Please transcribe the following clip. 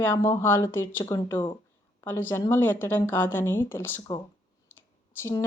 వ్యామోహాలు తీర్చుకుంటూ పలు జన్మలు ఎత్తడం కాదని తెలుసుకో. చిన్న.